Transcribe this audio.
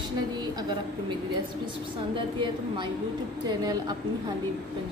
जी, अगर आपको मेरी रेसिपीज पसंद आती है तो my YouTube channel अपनी हांडी।